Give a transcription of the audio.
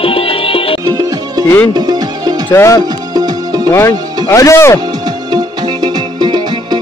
3, 4, 5, आ जाओ।